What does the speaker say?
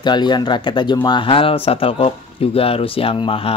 Kalian raket aja mahal, shuttlecock juga harus yang mahal.